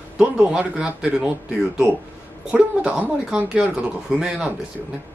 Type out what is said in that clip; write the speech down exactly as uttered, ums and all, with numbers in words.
どんどん悪くなってるのっていうと、これもまたあんまり関係あるかどうか不明なんですよね。